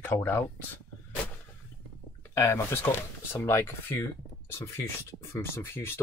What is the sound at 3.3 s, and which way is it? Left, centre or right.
Speech, left.